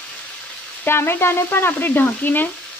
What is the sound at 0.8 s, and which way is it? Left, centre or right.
Frying, left.